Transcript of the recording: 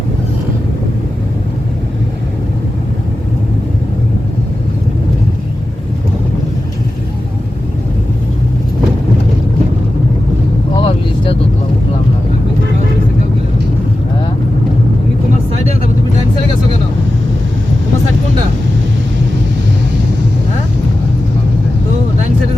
Over ব্রিজটা তো উঠলাম না। হ্যাঁ, তুমি তোমার সাইডে, তুমি ডান সাইডে গেছো কেন? তোমার সাইড কোনটা? হ্যাঁ, তো ডান সাইডে।